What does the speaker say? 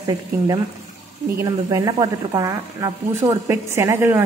Pet Kingdom. இன்றைக்கி நம்ம இப்போ என்ன பார்த்துட்ருக்கோம்னா, நான் புதுசாக ஒரு பெட் செனகல்.